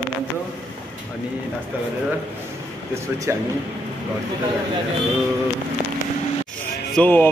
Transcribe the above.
जान्छौँ अनि नास्ता गरेर त्यसपछि हामी घरतिर जाने हो। सो।